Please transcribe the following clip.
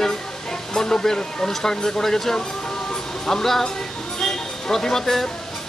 মণ্ডপের অনুষ্ঠান করে গেছে। আমরা প্রতিমাতে।